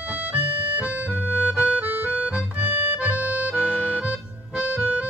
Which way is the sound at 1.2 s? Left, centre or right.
Right.